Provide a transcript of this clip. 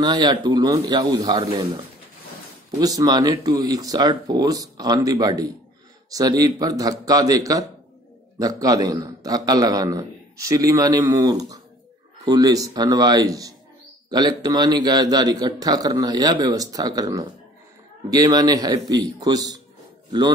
या to loan या उधार लेना। पुश माने to exert force on the body, शरीर पर धक्का देकर धक्का देना, ताका लगाना। सिली माने मूर्ख, foolish, unwise. Collect माने गैदर, इकट्ठा करना या व्यवस्था करना। गे माने हैप्पी, खुश। लोन।